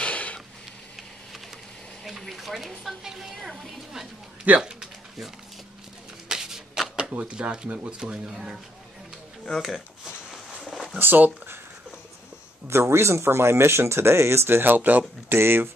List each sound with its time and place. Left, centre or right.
0.0 s sniff: left
2.0 s speech: centre
4.6 s speech: centre
6.2 s shuffling cards: centre
7.0 s a sound: right
7.2 s speech: centre
8.0 s speech: centre
9.5 s speech: centre
10.3 s a sound: centre
11.0 s speech: right
12.6 s speech: right
15.3 s speech: right